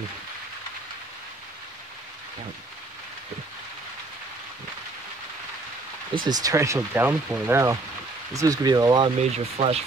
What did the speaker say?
This is torrential downpour now. This is gonna be a lot of major flash.